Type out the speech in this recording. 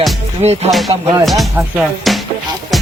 তুমি থাও, কাম করো, হ্যাঁ? আচ্ছা।